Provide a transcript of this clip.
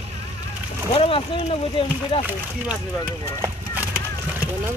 বড় মাছ নেবেন না, বলছে এমনি আছে। কি মাছ নেবা গো বড়?